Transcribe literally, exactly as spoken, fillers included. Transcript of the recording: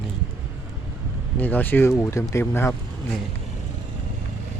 นี่ นี่ก็ชื่ออู่เต็มๆนะครับ นี่